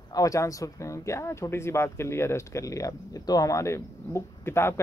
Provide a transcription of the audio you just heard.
अब अचानक सोचते हैं क्या छोटी सी बात के लिए अरेस्ट कर लिया, ये तो हमारे बुक किताब का।